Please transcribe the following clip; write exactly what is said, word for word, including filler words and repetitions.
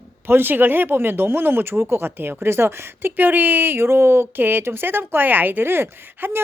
번식을 해보면 너무너무 좋을 것 같아요. 그래서 특별히 요렇게 좀 세덤과의 아이들은 한여